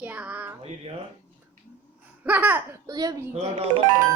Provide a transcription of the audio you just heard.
Ya. Hayır ya. Oluyor O kadar da abartma.